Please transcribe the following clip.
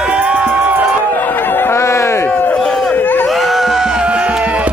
Hey!